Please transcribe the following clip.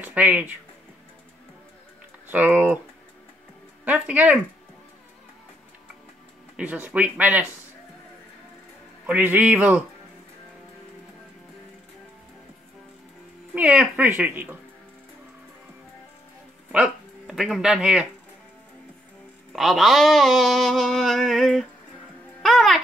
Page. So, I have to get him. He's a sweet menace. But he's evil. Yeah, pretty sure he's evil. Well, I think I'm done here. Bye-bye! Oh my.